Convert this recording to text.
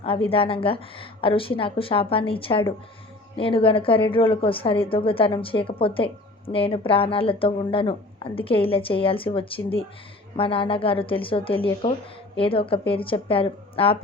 ఆ విధానంగా ఆ ఋషి నాకు శాపాన్ని ఇచ్చాడు. నేను గనుక 2 రోజులకోసారి దొంగతనం చేయకపోతే నేను ప్రాణాలతో ఉండను. అందుకే ఇలా చేయాల్సి వచ్చింది. మా నాన్నగారు తెలుసో తెలియకో ఏదో ఒక పేరు చెప్పారు. ఆ.